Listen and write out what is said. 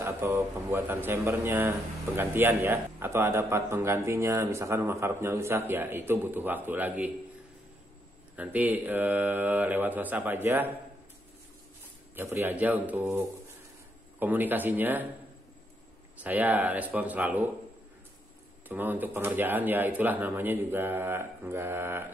Atau pembuatan chambernya, penggantian ya, atau ada part penggantinya, misalkan rumah karbnya rusak ya, itu butuh waktu lagi. Nanti lewat WhatsApp aja, japri aja untuk komunikasinya, saya respon selalu. Cuma untuk pengerjaan ya itulah namanya juga nggak.